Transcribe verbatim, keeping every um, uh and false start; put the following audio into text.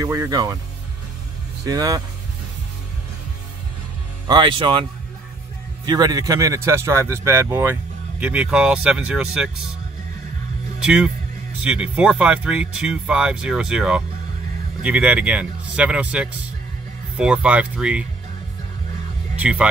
Where you're going. See that? All right, Sean, if you're ready to come in and test drive this bad boy, give me a call, seven zero six, two, excuse me, four five three, two five zero zero. I'll give you that again, seven oh six, four five three, two five.